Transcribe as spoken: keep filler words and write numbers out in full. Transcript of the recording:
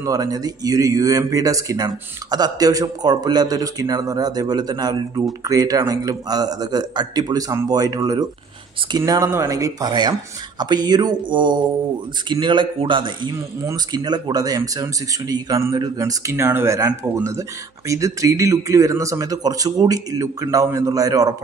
എന്ന് പറഞ്ഞത് ഈ ഒരു യു എം പിയുടെ സ്കിന്നാണ്. അത് അത്യാവശ്യം കുഴപ്പമില്ലാത്തൊരു സ്കിന്നാണെന്ന് പറയാം. അതേപോലെ തന്നെ ആ ലൂട്ട് ക്രിയേറ്റ് ആണെങ്കിലും അതൊക്കെ അടിപൊളി സംഭവമായിട്ടുള്ളൊരു സ്കിന്നാണെന്ന് വേണമെങ്കിൽ പറയാം. അപ്പോൾ ഈ ഒരു സ്കിന്നുകളെ കൂടാതെ, ഈ മൂന്ന് സ്കിന്നുകളെ കൂടാതെ M seven six twenty ഈ കാണുന്നൊരു ഗൺ സ്കിന്നാണ് വരാൻ പോകുന്നത്. അപ്പോൾ ഇത് ത്രീ ഡി ലുക്കിൽ വരുന്ന സമയത്ത് കുറച്ചുകൂടി ലുക്ക് ഉണ്ടാവും എന്നുള്ള ഒരു ഉറപ്പാണ്.